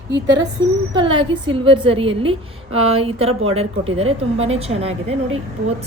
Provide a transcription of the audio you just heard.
ಈ ಥರ ಸಿಂಪಲ್ ಆಗಿ ಸಿಲ್ವರ್ ಜರಿಯಲ್ಲಿ ಈ ಥರ ಬಾರ್ಡರ್ ಕೊಟ್ಟಿದ್ದಾರೆ. ತುಂಬಾ ಚೆನ್ನಾಗಿದೆ ನೋಡಿ. ಬೋತ್.